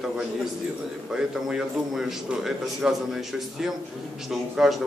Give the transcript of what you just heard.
Этого не сделали. Поэтому я думаю, что это связано еще с тем, что у каждого